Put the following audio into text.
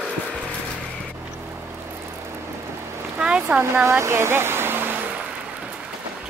はい、そんなわけで。